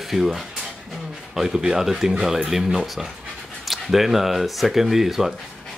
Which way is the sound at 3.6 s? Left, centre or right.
Centre.